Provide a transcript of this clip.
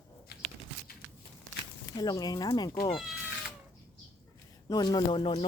ให้ลงเองนะแมงโก้ นู่นนู่นนู่นนู่น